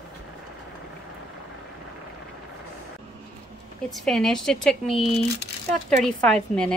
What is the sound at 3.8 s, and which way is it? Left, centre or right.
A woman's voice, centre.